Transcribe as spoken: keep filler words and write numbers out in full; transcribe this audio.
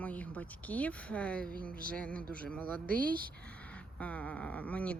Моїх батьків, е, він вже не дуже молодий. А, Мені.